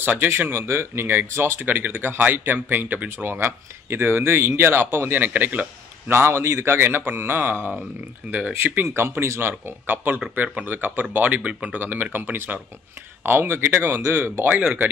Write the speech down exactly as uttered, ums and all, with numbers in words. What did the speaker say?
Suggestion வந்து நீங்கள் எக்ஸாஸ்ட்டுக்கு அடிக்கிறதுக்கு high temp paint அப்படின்னு சொல்லுவாங்க. இது வந்து இந்தியாவில் அப்போ வந்து எனக்கு கிடைக்கல. நான் வந்து இதுக்காக என்ன பண்ணேன்னா, இந்த ஷிப்பிங் கம்பெனிஸ்லாம் இருக்கும், கப்பல் ரிப்பேர் பண்ணுறது, கப்பல் பாடி பில்ட் பண்ணுறது, அந்த மாதிரி கம்பெனிஸ்லாம் இருக்கும். அவங்க கிட்டக்க வந்து பாய்லருக்கு.